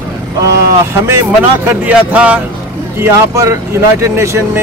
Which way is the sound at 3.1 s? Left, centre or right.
Right.